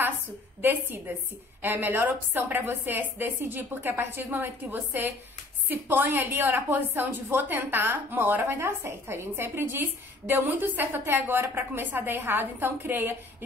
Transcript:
Decida-se. É a melhor opção pra você é se decidir, porque a partir do momento que você se põe ali, ó, na posição de vou tentar, uma hora vai dar certo. A gente sempre diz, deu muito certo até agora pra começar a dar errado, então creia.